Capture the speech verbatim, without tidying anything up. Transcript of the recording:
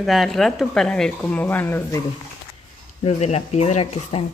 Al rato para ver cómo van los de, los de la piedra que están.